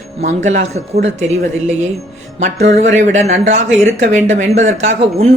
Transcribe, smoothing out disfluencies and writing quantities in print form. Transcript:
மங்கலாக கூட தெரிவதில்லையே. மற்றொருவரை விட நன்றாக இருக்க வேண்டும் என்பதற்காக உன்